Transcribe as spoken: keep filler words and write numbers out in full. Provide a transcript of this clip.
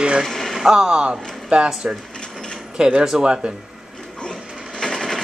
Here. Ah, oh, bastard. Okay, there's a weapon.